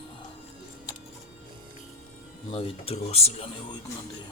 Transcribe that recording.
Навіть дроселя не видно де.